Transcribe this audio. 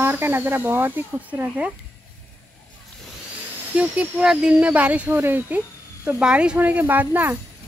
बाहर का नज़ारा बहुत ही खूबसूरत है, क्योंकि पूरा दिन में बारिश हो रही थी, तो बारिश होने के बाद ना।